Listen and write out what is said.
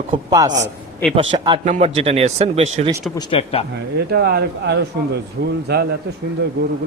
5। এই পাশে 8 নম্বর যেটা নিয়ে এসেছেন, বেশ হৃষ্টপুষ্ট একটা। হ্যাঁ, এটা আরো সুন্দর, ঝুল ঝাল এত সুন্দর গরুগুলো।